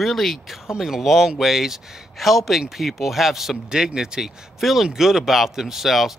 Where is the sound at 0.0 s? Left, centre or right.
Centre.